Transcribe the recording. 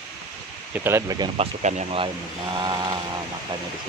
Kita lihat bagian pasukan yang lain. Nah, makanya di sini.